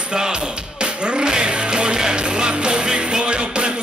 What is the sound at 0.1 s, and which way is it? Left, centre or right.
Music, centre.